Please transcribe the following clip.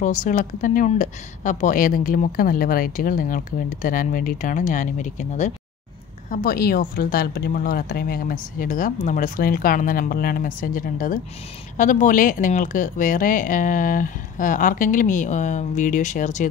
റോസുകളൊക്കെ തന്നെ ഉണ്ട്. അപ്പോൾ ഏതെങ്കിലുമൊക്കെ നല്ല വെറൈറ്റികൾ നിങ്ങൾക്ക് വേണ്ടി തരാൻ വേണ്ടിയിട്ടാണ് ഞാനും ഇരിക്കുന്നത്. അപ്പോൾ ഈ ഓഫറിൽ താല്പര്യമുള്ളവർ അത്രയും വേഗം മെസ്സേജ് ഇടുക. നമ്മുടെ സ്ക്രീനിൽ കാണുന്ന നമ്പറിലാണ് മെസ്സേജ് ഇടേണ്ടത്. അതുപോലെ നിങ്ങൾക്ക് വേറെ ആർക്കെങ്കിലും ഈ വീഡിയോ ഷെയർ ചെയ്ത്